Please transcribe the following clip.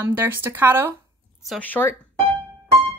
They're staccato, so short.